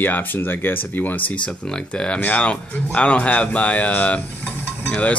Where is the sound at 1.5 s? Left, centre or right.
Centre.